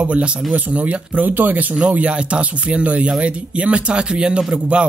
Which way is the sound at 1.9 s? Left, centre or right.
Right.